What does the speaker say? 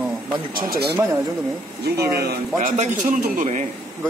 16,000짜리 얼마냐, 이 정도면? 이 정도면 딱 2,000원 정도네.